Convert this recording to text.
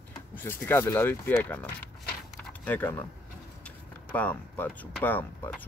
Ουσιαστικά δηλαδή τι έκανα; Έκανα παμ, πατσου, παμ, πατσου.